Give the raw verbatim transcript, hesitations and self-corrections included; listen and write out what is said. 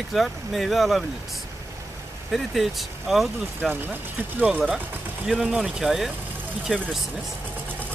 Tekrar meyve alabiliriz. Heritage ahududu fidanını tüplü olarak yılın on iki ayı dikebilirsiniz.